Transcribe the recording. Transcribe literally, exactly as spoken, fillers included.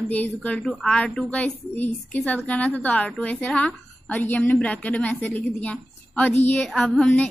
Is equal to R two का इस, इसके साथ करना था तो are to ऐसे रहा और ये हमने ब्रैकेट में ऐसे लिख दिया। और ये अब हमने।